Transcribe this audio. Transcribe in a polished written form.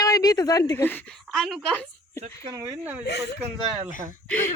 बी इथं जाणते का? आणू का? चटकन होईल ना, म्हणजे पटकन जायला.